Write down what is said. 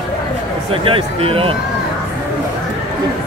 Isso aqui é a esteira, ó.